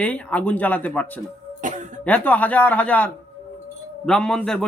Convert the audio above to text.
আগুন জ্বালাতে পারছে না। এত হাজার হাজার ব্রাহ্মণদের।